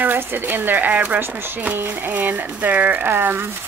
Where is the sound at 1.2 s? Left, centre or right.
Right.